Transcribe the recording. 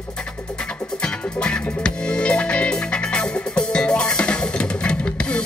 (no speech)